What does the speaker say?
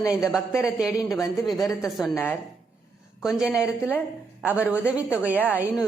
இந்த பக்தரை தேடிண்டு வந்து விவரத்தை சொன்னார். கொஞ்ச நேரத்துல அவர் உதவித்தொகையா 500